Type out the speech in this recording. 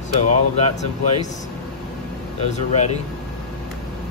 So all of that's in place. Those are ready.